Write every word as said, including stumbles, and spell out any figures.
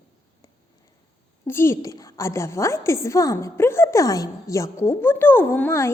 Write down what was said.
Діти, а давайте з вами пригадаємо, яку будову має.